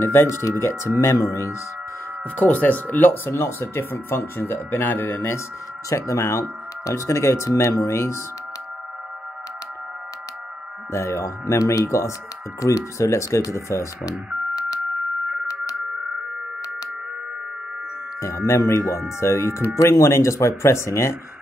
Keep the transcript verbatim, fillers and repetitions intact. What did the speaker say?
Eventually we get to memories. Of course, there's lots and lots of different functions that have been added in this. Check them out. I'm just gonna go to memories. There you are. Memory, you've got a group, so let's go to the first one. There you are, memory one. So you can bring one in just by pressing it.